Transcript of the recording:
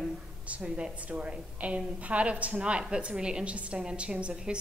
To that story. And part of tonight that's really interesting in terms of her